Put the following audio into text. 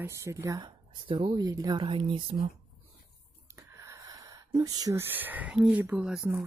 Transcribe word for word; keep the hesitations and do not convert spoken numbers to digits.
Для здоров'я, для організму. Ну що ж, ніч була знов.